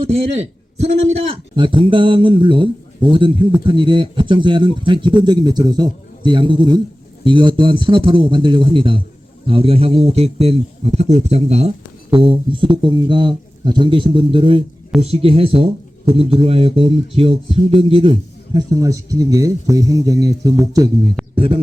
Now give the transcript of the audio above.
대회를 선언합니다. 건강은 물론 모든 행복한 일에 앞장서야 하는 가장 기본적인 매체로서 이제 양구군은 이것 또한 산업화로 만들려고 합니다. 우리가 향후 계획된 파크 골프장과 또 수도권과 정계신 분들을 보시게 해서 그분들로 하여금 지역 상경기를 활성화시키는 게 저희 행정의 주 목적입니다. 대박.